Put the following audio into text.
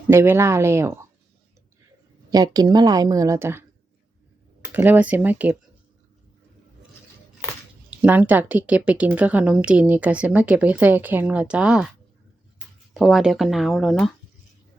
ได้เวลาแล้ว อยากกินมาหลายมื้อแล้วจ้ะ ก็เลยว่าสิมาเก็บ หลังจากที่เก็บไปกินกับขนมจีนนี่ก็สิมาเก็บไปแช่แข็งแล้วจ้า เพราะว่าเดี๋ยวก็หนาวแล้วเนาะ